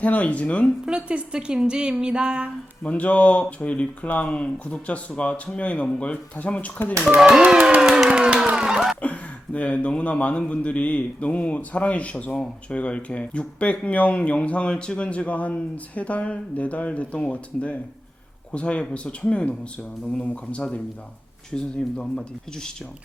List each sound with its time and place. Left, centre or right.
0.0 s speech: left
0.9 s speech: right
2.8 s speech: left
7.2 s a sound: centre
9.0 s speech: left